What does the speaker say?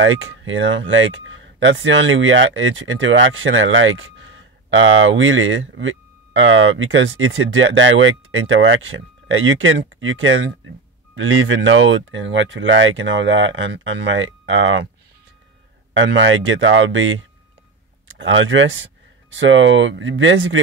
Like, you know, like that's the only interaction I like, really, because it's a direct interaction. You can leave a note and what you like and all that, and on my GetAlby address. So basically,